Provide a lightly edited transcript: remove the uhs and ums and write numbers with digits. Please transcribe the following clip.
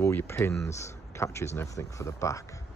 All your pins, catches and everything for the back.